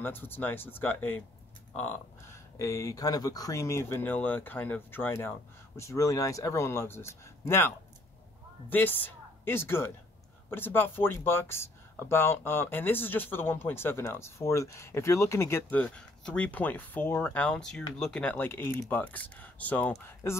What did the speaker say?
That's what's nice. It's got a kind of a creamy vanilla kind of drydown, which is really nice. Everyone loves this. Now, this is good, but it's about 40 bucks. And this is just for the 1.7 ounce. For if you're looking to get the 3.4 ounce, you're looking at like 80 bucks. So this is